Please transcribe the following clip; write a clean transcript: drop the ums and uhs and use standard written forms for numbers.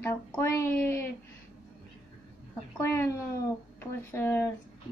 Такой, ну, после.